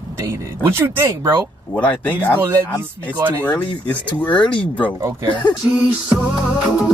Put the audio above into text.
Dated. What you think, bro? What I think? You just gonna let me speak on It's too early. It's too early, bro. Okay.